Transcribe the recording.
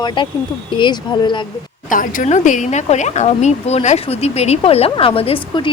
কিন্তু বেশ ভালো লাগবে। তার জন্য দেরি না করে আমি, বোন আর সুদীপ বেরিয়ে পড়লাম আমাদের স্কুটি।